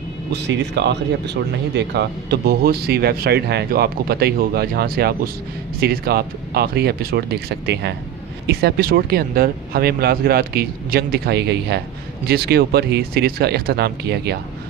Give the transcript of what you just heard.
उस सीरीज़ का आखिरी एपिसोड नहीं देखा तो बहुत सी वेबसाइट हैं जो आपको पता ही होगा जहां से आप उस सीरीज़ का आप आखिरी एपिसोड देख सकते हैं। इस एपिसोड के अंदर हमें मलाजगरात की जंग दिखाई गई है, जिसके ऊपर ही सीरीज़ का इख्तिताम किया गया।